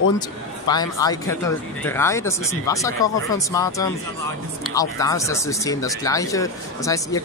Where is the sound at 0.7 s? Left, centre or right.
Centre.